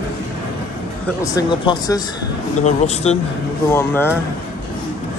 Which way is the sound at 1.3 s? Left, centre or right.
Centre.